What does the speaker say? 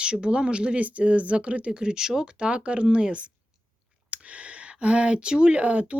Щоб була можливість закрити крючок та карниз. Тюль тут.